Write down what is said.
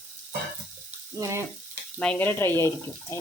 ഇങ്ങനെ ഭയങ്കര ഡ്രൈ ആയിരിക്കും.